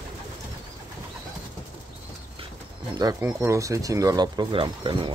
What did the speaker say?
De acum încolo o să-i țin doar la program, că nu.